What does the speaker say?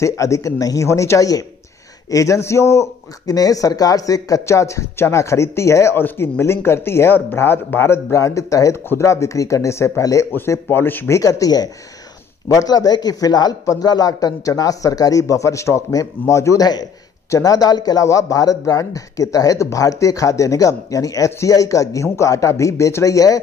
से अधिक नहीं होनी चाहिए। एजेंसियों ने सरकार से कच्चा चना खरीदती है और उसकी मिलिंग करती है और भारत ब्रांड तहत खुदरा बिक्री करने से पहले उसे पॉलिश भी करती है। गौरतलब है कि फिलहाल 15 लाख टन चना सरकारी बफर स्टॉक में मौजूद है। चना दाल के अलावा भारत ब्रांड के तहत भारतीय खाद्य निगम यानी FCI का गेहूं का आटा भी बेच रही है।